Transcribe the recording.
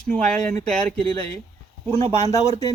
विष्णू वायाळ यांनी तयार केलेलं आहे. पूर्ण बांधावर ते.